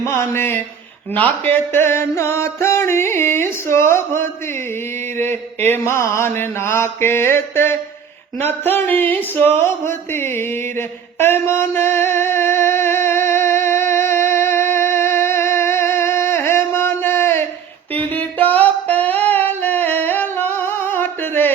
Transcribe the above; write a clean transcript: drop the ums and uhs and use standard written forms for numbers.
માને નાકે તે નથણી શોભતી રે, એ માન નાકે તે નથણી શોભતી રે, એ મને તિલીટા પેલે લાટ રે.